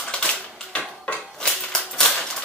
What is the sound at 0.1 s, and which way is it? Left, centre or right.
Typewriter, centre.